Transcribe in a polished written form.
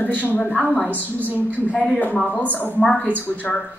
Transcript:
Innovation and analyze using competitive models of markets which are